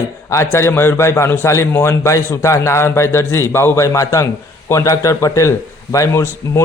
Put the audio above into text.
આચાર્ય મયુરભાઈ ભાનુશાલી, મોહનભાઈ સુથાર, નારાયણભાઈ દરજી, Babubhai Matang, contractor Patel ભાઈ.